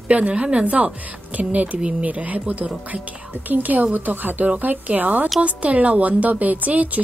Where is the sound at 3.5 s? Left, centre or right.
Right.